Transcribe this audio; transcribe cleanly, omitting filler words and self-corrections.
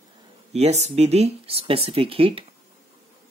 S be the specific heat.